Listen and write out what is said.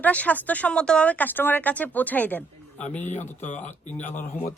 স্বাস্থ্যসম্মতভাবে কাস্টমারের কাছে পৌঁছাই দেন? আমি অন্তত আল্লাহর রহমতে।